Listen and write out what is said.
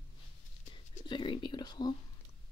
Very beautiful.